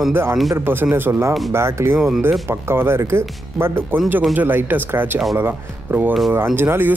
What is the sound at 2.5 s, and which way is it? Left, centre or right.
Speech, right.